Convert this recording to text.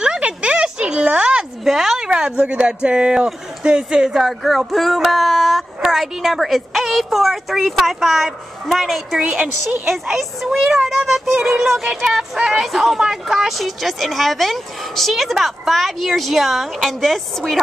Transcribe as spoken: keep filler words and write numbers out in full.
Look at this, she loves belly rubs. Look at that tail. This is our girl Puma. Her I D number is A four three five five nine eight three, and she is a sweetheart of a pittie. Look at that face. Oh my gosh, she's just in heaven. She is about five years young, and this sweetheart